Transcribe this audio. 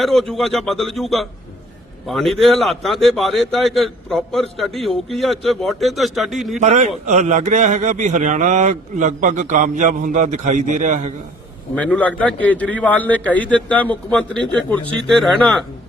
ہو جاؤ گا جاں بدل جاؤ گا۔ پانی دے حالاتاں دے بارے تاں اک پراپر سٹڈی ہو گئی ہے۔ What is the study need? پر لگ رہیا ہیگا وی ہریانہ لگ بھگ کامیاب ہوندا دکھائی دے رہیا ہیگا۔ مینوں لگدا کیجریوال نے کہی دتا مکھ منتری جے کرسی تے رہنا۔